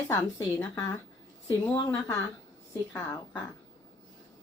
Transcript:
สามสีนะคะ สีม่วงนะคะ สีขาวค่ะ